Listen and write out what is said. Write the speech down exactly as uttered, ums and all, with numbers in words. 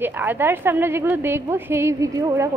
Others আমরা যেগুলো দেখবো সেই ভিডিও ওরা।